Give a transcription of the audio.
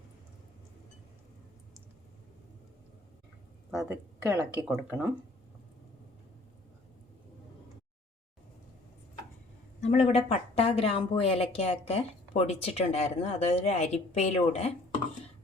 പതുക്കെ ഇളക്കി കൊടുക്കണം. നമ്മളിവിടെ പട്ട, ഗ്രാമ്പു, ഏലക്കയൊക്കെ പൊടിച്ചിട്ടുണ്ടായിരുന്നു. അതൊരു അരിപ്പയിലൂടെ.